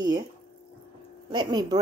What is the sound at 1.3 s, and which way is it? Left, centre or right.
Sizzle, centre.